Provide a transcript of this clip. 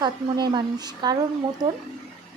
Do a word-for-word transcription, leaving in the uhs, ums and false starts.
সৎ মনের মানুষ, কারোর মতন।